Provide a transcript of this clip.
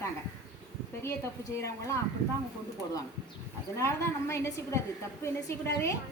பெரிய தப்பு செய்கிறவங்களாம் அப்படி தான் அவங்க கொண்டு போடுவாங்க. அதனால தான் நம்ம என்ன செய்யக்கூடாது, தப்பு என்ன செய்யக்கூடாது.